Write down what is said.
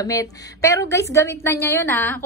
Gamit. Pero guys, gamit na niya yun ah.